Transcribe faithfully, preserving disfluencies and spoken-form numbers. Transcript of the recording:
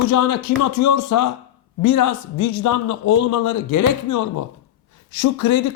Kucağına kim atıyorsa biraz vicdanlı olmaları gerekmiyor mu? Şu kredi